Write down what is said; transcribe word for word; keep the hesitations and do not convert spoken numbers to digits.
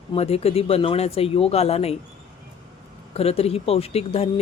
मध्ये कधी बनवण्याचा योग आला नाही. खरं तर ही पौष्टिक धान्य.